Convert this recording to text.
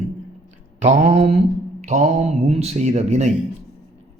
தாம் தாம் முன் செய்த வினை.